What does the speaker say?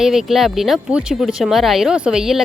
வைக்கல அப்படின்னா பூச்சி பிடிச்ச மாதிரி ஆயிரும். ஸோ வெயிலில்